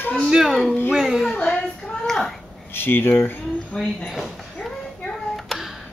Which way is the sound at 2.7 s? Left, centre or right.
Left.